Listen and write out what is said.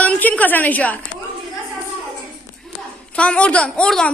Bakalım kim kazanacak? Tamam, oradan.